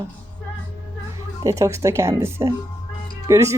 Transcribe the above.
Detoksta kendisi. Görüşmek.